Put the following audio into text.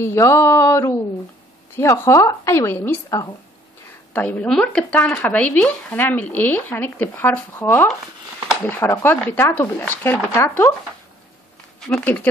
خيار فيها خاء؟ أيوه يا ميس اهو. طيب ال homework بتاعنا حبايبي هنعمل إيه؟ هنكتب حرف خاء بالحركات بتاعته بالاشكال بتاعته. ممكن كده.